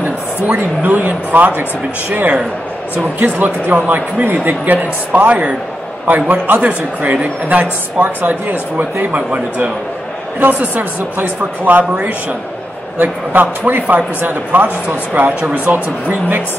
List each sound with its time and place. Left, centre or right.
0.5 s a man's voice: right
3.2 s a man's voice: right